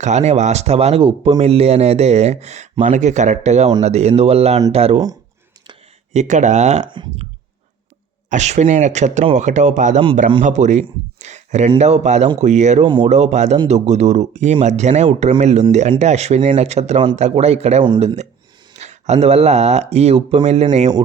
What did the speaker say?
కానీ వాస్తవానికి ఉప్పుమిల్లి అనేదే మనకి కరెక్ట్గా ఉన్నది. ఎందువల్ల అంటారు, ఇక్కడ అశ్విని నక్షత్రం 1వ పాదం బ్రహ్మపురి, 2వ పాదం కుయ్యేరు, 3వ పాదం దుగ్గుదూరు. ఈ మధ్యనే ఉట్రుమిల్లి ఉంది. అంటే అశ్విని నక్షత్రం అంతా కూడా ఇక్కడే ఉండింది. అందువల్ల ఈ ఉప్పుమిల్లిని